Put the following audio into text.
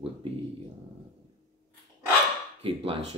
Would be Cate Blanchett.